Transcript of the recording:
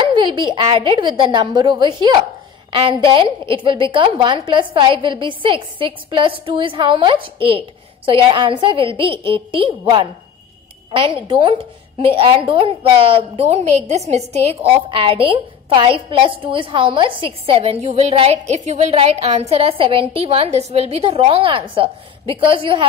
will be added with the number over here. And then it will become 1 plus 5 will be 6. 6 plus 2 is how much? 8. So your answer will be 81. And don't make this mistake of adding 5 plus 2 is how much? 6, 7. You will write, if you will write answer as 71, this will be the wrong answer, because you have